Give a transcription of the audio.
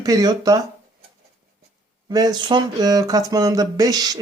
Periyotta ve son katmanında 5.